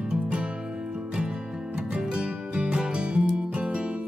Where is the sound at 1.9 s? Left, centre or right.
Right.